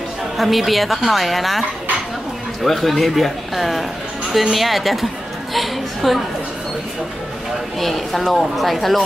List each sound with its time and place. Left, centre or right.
0.4 s a woman's voice: centre
2.6 s a woman's voice: centre
5.5 s a sound: centre
7.8 s a woman's voice: centre